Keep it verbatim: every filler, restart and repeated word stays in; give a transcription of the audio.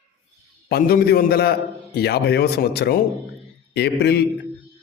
పంతొమ్మిది వందల యాభైవ సంవత్సరం ఏప్రిల్.